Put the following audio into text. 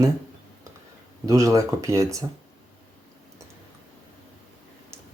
Дуже легко п'ється.